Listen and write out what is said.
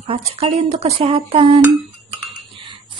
Sekali untuk kesehatan.